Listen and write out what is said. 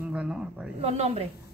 Los nombres.